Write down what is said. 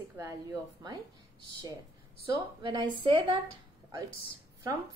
Value of my share. So when I say that it's from